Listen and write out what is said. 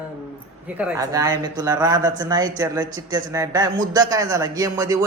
हे करायचं. अगं आहे, मी तुला राधाचं नाही विचारलं, चिठ्ठ्याचं नाही. मुद्दा काय झाला गेम मध्ये?